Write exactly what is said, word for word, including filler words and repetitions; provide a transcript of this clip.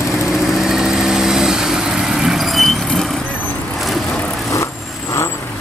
(no speech)